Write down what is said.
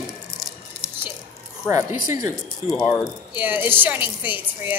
Shit. Crap, these things are too hard. Yeah, it's Shining Fates for you.